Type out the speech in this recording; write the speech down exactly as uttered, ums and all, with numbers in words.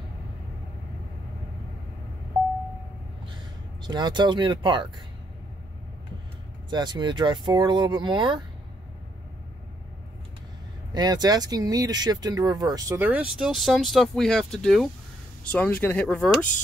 So now it tells me to park. It's asking me to drive forward a little bit more. And it's asking me to shift into reverse. So there is still some stuff we have to do. So I'm just gonna hit reverse.